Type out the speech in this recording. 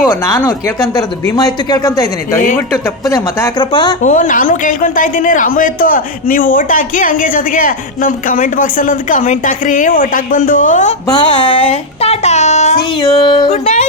ನಾನು ಕೇಳ್ಕೊಂತ ಇರೋದು ಭೀಮಾ ಇತ್ತು ಕೇಳ್ಕೊಂತ ಇದ್ದೀನಿ, ದಯವಿಟ್ಟು ತಪ್ಪದೆ ಮತ ಹಾಕ್ರಪ್ಪ. ಓ, ನಾನು ಕೇಳ್ಕೊಂತಾ ಇದ್ದೀನಿ ರಾಮು ಎತ್ತು, ನೀವು ಓಟ್ ಹಾಕಿ. ಹಂಗೆ ಜೊತೆಗೆ ನಮ್ ಕಮೆಂಟ್ ಬಾಕ್ಸ್ ಅಲ್ಲಿ ಒಂದು ಕಮೆಂಟ್ ಹಾಕ್ರಿ ಓಟ್ ಹಾಕ್ ಬಂದು. Bye. Tata. See you. Good night.